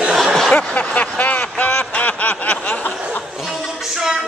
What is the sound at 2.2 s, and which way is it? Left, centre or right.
Snicker, left.